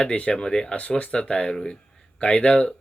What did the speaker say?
देशामध्ये अस्वस्थता तयार होईल, कायदा.